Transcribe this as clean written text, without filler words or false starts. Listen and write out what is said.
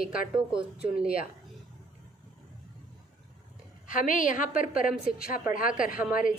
कांटों को चुन लिया। हमें यहाँ पर परम शिक्षा पढ़ाकर हमारे।